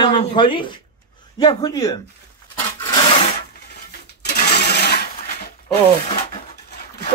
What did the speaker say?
Ja mam chodzić? Ja chodziłem. O.